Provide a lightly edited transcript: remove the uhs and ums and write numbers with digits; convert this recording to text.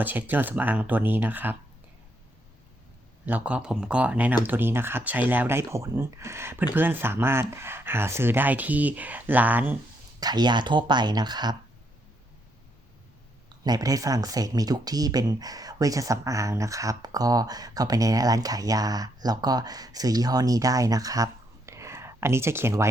เช็ดเครื่องสำอางตัวนี้นะครับ แล้วก็ผมก็แนะนำตัวนี้นะครับ ใช้แล้วได้ผล เพื่อนๆสามารถหาซื้อได้ที่ร้านขายยาทั่วไปนะครับ ในประเทศฝรั่งเศสมีทุกที่เป็นเวชสำอางนะครับ ก็เข้าไปในร้านขายยา แล้วก็ซื้อยี่ห้อนี้ได้นะครับ อันนี้จะเขียนไว้